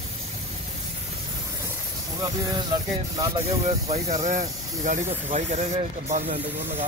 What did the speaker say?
वो अभी लड़के नाल लगे हुए सफाई कर रहे हैं, ये गाड़ी को सफाई करेंगे तो बाद में अंडरग्राउंड लगा।